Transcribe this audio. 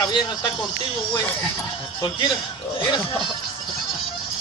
Vieja está contigo, güey. Porque mira, mira.